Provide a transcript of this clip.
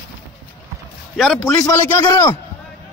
यार पुलिस वाले क्या कर रहे हो?